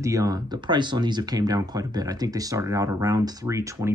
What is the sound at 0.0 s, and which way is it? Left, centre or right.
Speech, centre.